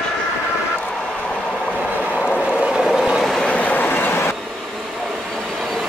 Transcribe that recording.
(no speech)